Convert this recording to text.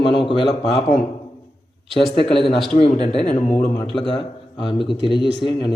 మనం ఒకవేళ పాపం చేస్తే కలిగే నష్టం ఏమిటంటే నేను 3 మాటలుగా మీకు తెలియజేసి నేను.